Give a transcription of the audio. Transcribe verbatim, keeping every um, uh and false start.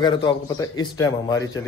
वगैरह तो आपको पता है इस टाइम हमारी चली।